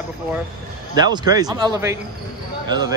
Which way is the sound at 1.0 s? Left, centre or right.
Centre.